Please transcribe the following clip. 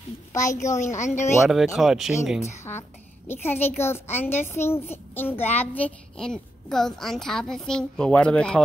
By going under it. Why do they call it chinging? Top, because it goes under things and grabs it and goes on top of things. But why do they call